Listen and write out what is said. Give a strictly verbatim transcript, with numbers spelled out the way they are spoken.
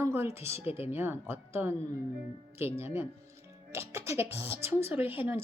걸 드시게 되면 어떤 게 있냐면 깨끗하게 대청소를 해놓은.